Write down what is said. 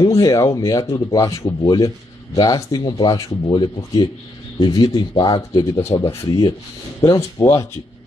R$ 1 o metro do plástico bolha. Gastem com plástico bolha, porque evita impacto, evita solda fria. Transporte.